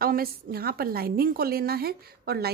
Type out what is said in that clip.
अब हमें यहाँ पर लाइनिंग को लेना है और लाइनिंग।